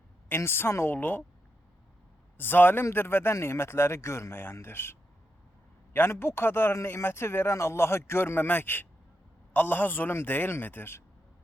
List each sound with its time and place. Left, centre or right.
0.3 s a man's voice: left
2.4 s a man's voice: left